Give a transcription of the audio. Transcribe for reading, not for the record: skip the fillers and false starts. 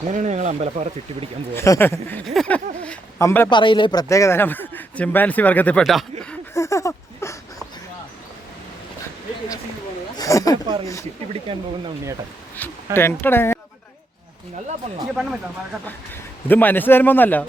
അങ്ങനെയാണ് ഞങ്ങൾ അമ്പലപ്പാറ ചുറ്റി പിടിക്കാൻ പോകുന്നത്. അമ്പലപ്പാറയിലെ പ്രത്യേക തരം ചിമ്പാൻസി വർഗത്തിൽപ്പെട്ട അമ്പലപ്പാറയിൽ ചുറ്റി പിടിക്കാൻ പോകുന്ന ഉണ്ണിയേട്ടൻ. ടെൻ ടടേ. ഇത് മനുഷ്യധർമ്മമൊന്നല്ല.